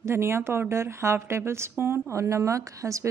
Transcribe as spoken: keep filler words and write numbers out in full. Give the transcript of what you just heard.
धनिया powder half table spoon और नमक हस्ब।